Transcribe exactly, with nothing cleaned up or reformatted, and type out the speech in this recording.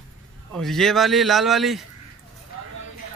और ये वाली लाल वाली?